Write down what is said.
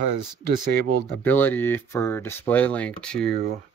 Has disabled ability for DisplayLink to